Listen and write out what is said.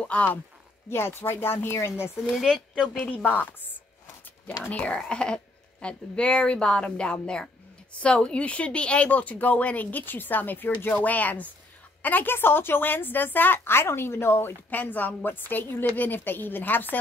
Yeah, it's right down here in this little bitty box down here at the very bottom down there. So you should be able to go in and get you some if you're Joann's. And I guess all Joann's does that. I don't even know. It depends on what state you live in, if they even have sales.